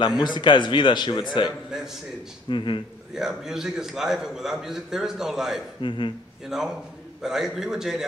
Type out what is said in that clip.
La música es vida, she would say. They had a message. Yeah, music is life, and without music, there is no life. You know? But I agree with Janie.